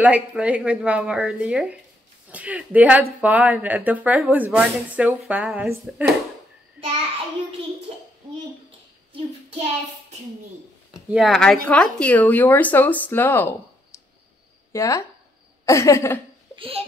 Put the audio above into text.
Like playing with Mama earlier? They had fun. The friend was running so fast. That you guessed me. Yeah, I caught you. You were so slow. Yeah?